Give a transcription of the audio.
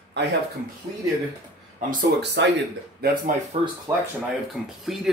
I have completed, I'm so excited, that's my first collection. I have completed.